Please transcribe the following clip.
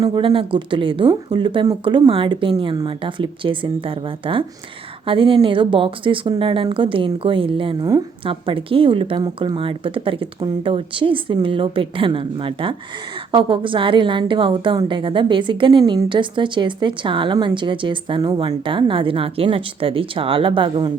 కూడా నాకు గుర్తులేదు. ఉల్లిపాయ ముక్కలు మాడిపోయినాయి అనమాట ఫ్లిప్ చేసిన తర్వాత. అది నేను ఏదో బాక్స్ తీసుకురావడానికో దేనికో వెళ్ళాను. అప్పటికి ఉల్లిపాయ ముక్కలు మాడిపోతే పరిగెత్తుకుంటూ వచ్చి సిమ్లో పెట్టాను అనమాట. ఒక్కొక్కసారి ఇలాంటివి అవుతూ ఉంటాయి కదా. బేసిక్గా నేను ఇంట్రెస్ట్తో చేస్తే చాలా మంచిగా చేస్తాను వంట. నాది నాకే నచ్చుతుంది, చాలా బాగా ఉంటుంది.